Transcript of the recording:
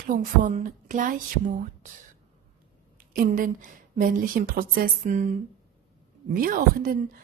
Von Gleichmut in den männlichen Prozessen wie auch in den